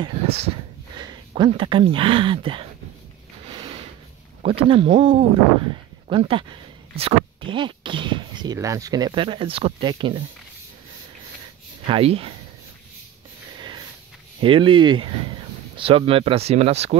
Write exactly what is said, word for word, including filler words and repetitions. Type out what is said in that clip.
Quanta caminhada, quanto namoro, quanta discoteca, sei lá, acho que nem era discoteca ainda. Aí ele sobe mais pra cima nas coisas.